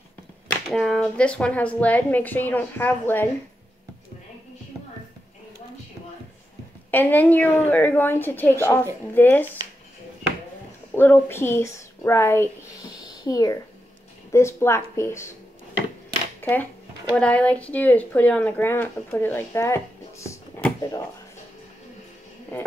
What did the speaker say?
Now this one has lead. Make sure you don't have lead. And then you are going to take off this little piece right here. This black piece. Okay? What I like to do is put it on the ground, put it like that, and snap it off. And